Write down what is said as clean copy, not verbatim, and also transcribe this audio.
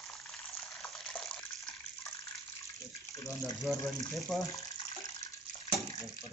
Just put on the Bourbon pepper. Just put